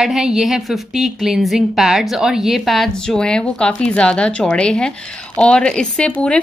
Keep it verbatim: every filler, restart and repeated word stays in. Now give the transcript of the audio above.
हैं ये है fifty cleansing pads और ये पैड्स जो हैं वो काफ़ी ज़्यादा चौड़े हैं और इससे पूरे।